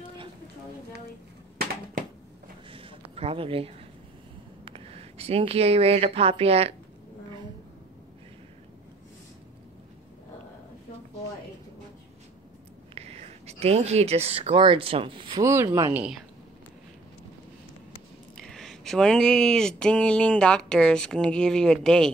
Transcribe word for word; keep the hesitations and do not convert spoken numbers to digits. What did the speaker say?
Petroleum jelly. Probably. Stinky, are you ready to pop yet? No. Uh, I feel full. I ate too much. Stinky just scored some food money. So one of these ding-a-ling doctors gonna give you a date.